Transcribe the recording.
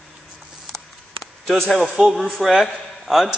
It does have a full roof rack on